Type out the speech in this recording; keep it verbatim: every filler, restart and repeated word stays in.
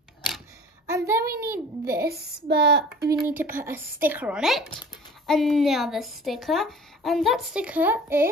And then we need this, but we need to put a sticker on it. Another sticker. And that sticker is